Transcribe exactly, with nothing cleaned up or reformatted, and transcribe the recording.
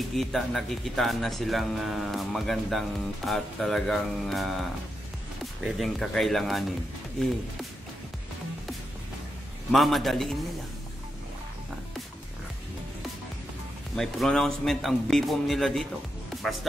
Kita, nakikita na silang uh, magandang at talagang uh, pwedeng kakailanganin. Eh, mamadaliin nila. Ha? May pronouncement ang B F O M nila dito. Basta.